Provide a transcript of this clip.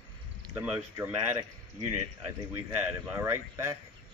The most dramatic unit I think we've had. Am I right, Beck?